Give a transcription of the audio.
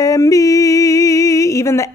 mi. Even the